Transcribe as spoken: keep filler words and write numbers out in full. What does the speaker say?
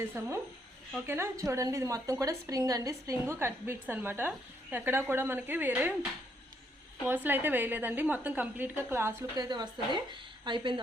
చేసాము, ఓకేనా? చూడండి, ఇది మొత్తం కూడా స్ప్రింగ్ అండి, spring cut beats అనమాట. ఎక్కడా కూడా మనకి వేరే పోస్టులు అయితే వేయలేదండి. మొత్తం కంప్లీట్గా క్లాస్ లుక్ అయితే వస్తుంది. అయిపోయింది.